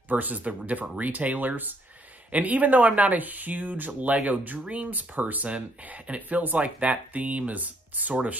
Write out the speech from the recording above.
versus the different retailers. And even though I'm not a huge LEGO Dreamzzz person, and it feels like that theme is sort of